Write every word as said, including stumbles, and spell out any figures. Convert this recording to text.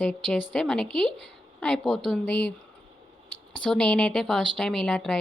Set చేస్తే మనకి అయిపోతుంది. సో నేనైతే ఫస్ట్ టైం ఇలా ట్రై.